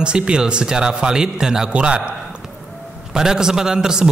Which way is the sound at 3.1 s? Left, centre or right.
Centre.